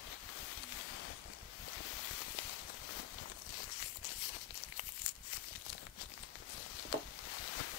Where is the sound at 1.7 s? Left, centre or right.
Left.